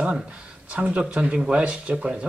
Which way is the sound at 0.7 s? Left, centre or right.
Right.